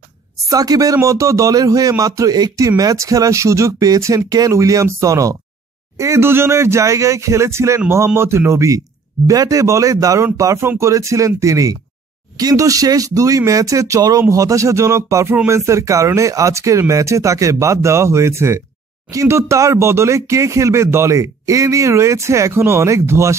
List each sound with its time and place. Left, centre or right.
0.5 s speech: right